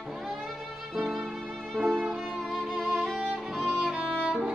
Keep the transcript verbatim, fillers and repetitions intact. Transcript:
(no speech)